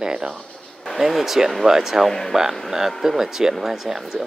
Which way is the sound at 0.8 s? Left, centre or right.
Centre.